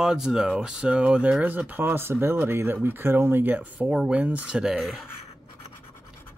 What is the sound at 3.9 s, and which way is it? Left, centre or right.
Speech, centre.